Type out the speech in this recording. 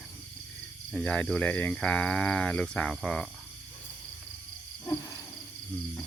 ยายดูแลเองค่ะ ลูกสาวพ่อ